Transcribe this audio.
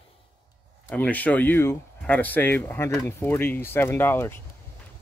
I'm going to show you how to save $147.